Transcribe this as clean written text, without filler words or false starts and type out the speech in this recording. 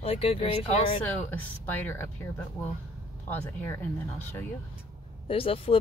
Like a There's graveyard. also a spider up here, but we'll pause it here and then I'll show you. There's a flip.